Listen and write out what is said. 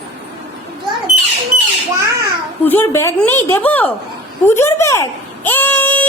পুজোর ব্যাগ নেই, দেবো পুজোর ব্যাগ। এই।